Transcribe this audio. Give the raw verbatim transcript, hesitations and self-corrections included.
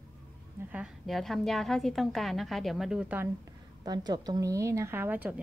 นะคะเดี๋ยวทำยาวเท่าที่ต้องการนะคะเดี๋ยวมาดูตอนตอนจบตรงนี้นะคะว่าจบ